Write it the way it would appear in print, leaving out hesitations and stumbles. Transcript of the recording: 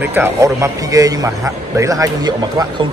Với cả Audemars Piguet, nhưng mà đấy là hai thương hiệu mà các bạn không.